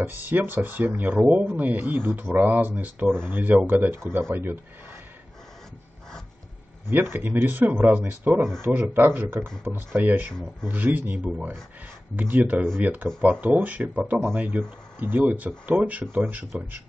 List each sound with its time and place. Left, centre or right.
0.0 s speech: right
6.9 s speech: right